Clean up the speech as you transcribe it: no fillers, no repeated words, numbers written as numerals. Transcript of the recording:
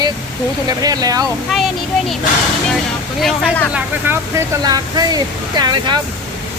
ถูกสุดในประเทศแล้ว ให้อันนี้ด้วยนี่เมื่อกี้นี้ไม่มี ใช่ครับตัวนี้เราให้สลักนะครับ ให้สลักให้ทุกอย่างเลยครับ